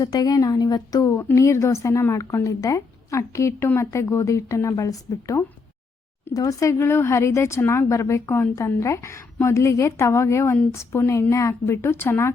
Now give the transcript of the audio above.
ಜೊತೆಗೆ ನಾನಿವತ್ತು ನೀರು ದೋಸೆನ ಮಾಡ್ಕೊಂಡಿದ್ದೆ, ಅಕ್ಕಿ ಹಿಟ್ಟು ಮತ್ತು ಗೋಧಿ ಹಿಟ್ಟನ್ನು ಬಳಸ್ಬಿಟ್ಟು. ದೋಸೆಗಳು ಹರಿದೆ ಚೆನ್ನಾಗಿ ಬರಬೇಕು ಅಂತಂದರೆ ಮೊದಲಿಗೆ ತವಾಗೆ ಒಂದು ಸ್ಪೂನ್ ಎಣ್ಣೆ ಹಾಕಿಬಿಟ್ಟು ಚೆನ್ನಾಗಿ.